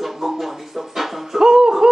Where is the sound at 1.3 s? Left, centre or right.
Centre.